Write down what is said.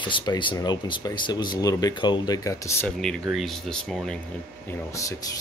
Space in an open space. It was a little bit cold. It got to 70 degrees this morning, you know, 6